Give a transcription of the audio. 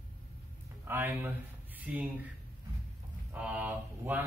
I'm seeing one.